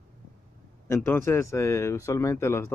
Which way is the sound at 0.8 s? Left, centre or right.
Centre.